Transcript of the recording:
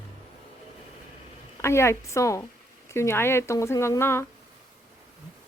아야 했어. 기훈이 아야 했던 거 생각나?